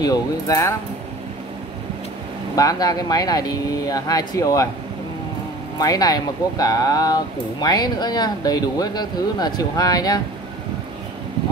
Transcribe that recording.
Nhiều cái giá lắm. Bán ra cái máy này thì 2 triệu rồi. Máy này mà có cả củ máy nữa nhá, đầy đủ hết các thứ là 1,2 triệu nhá.